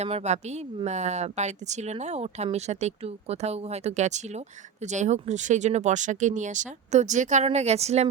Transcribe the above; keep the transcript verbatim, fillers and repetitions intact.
আমার বাপি বাড়িতে ছিল না, ও ঠাম্মির সাথে একটু কোথাও হয়তো গেছিলো। তো যাই হোক, সেই জন্য বর্ষাকে নিয়ে আসা। তো যে কারণে গেছিলাম।